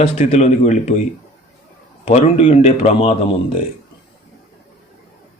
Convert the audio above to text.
స్థితిలోనికి వెళ్ళిపోయి పరుండి ఉండే ప్రమాదం ఉంది.